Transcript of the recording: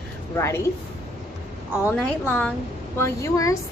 Ready? All night long, while you were asleep.